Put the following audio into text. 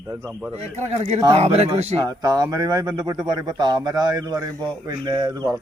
സംഭവം. ഏക്കറ കണക്കിന് താമര കൃഷി. താമരയുമായി ബന്ധപ്പെട്ട് പറയുമ്പോൾ താമര എന്ന് പറയുമ്പോൾ പിന്നെ ഇത്.